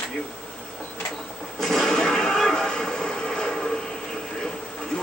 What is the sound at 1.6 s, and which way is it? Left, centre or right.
Television, centre.